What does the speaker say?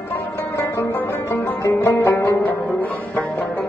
(no speech)